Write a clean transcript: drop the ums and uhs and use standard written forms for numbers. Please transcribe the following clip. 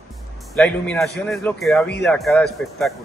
La iluminación es lo que da vida a cada espectáculo.